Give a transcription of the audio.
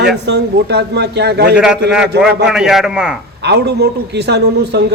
સંઘ બોટાદમાં ક્યાં ગાયબ હતો એનો ગુજરાતના કોઈ પણ જવાબ આપો. યાર્ડમાં આવડું મોટું કિસાનોનું સંઘ.